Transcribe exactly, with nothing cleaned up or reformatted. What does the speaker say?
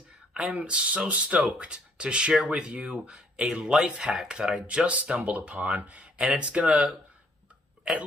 I'm so stoked to share with you a life hack that I just stumbled upon, and it's gonna at